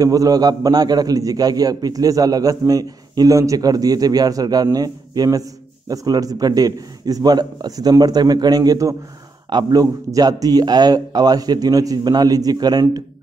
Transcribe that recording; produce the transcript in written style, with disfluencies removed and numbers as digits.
वो लोग आप बना के रख लीजिए, क्या कि पिछले साल अगस्त में ही लॉन्च कर दिए थे बिहार सरकार ने PMS scholarship का डेट। इस बार सितंबर तक में करेंगे तो आप लोग जाति, आय, आवासीय तीनों चीज़ बना लीजिए, करंट।